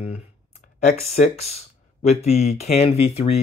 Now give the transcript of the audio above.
X6 with the CAN V3